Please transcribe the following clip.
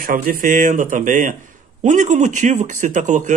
Chave de fenda também. O único motivo que você está colocando